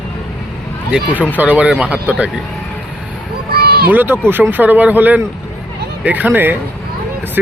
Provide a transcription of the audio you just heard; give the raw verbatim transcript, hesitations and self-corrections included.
যে কুসুম সরোবরের মাহাত্ম্যটা কি। মূলত কুসুম সরোবর হলেন এখানে।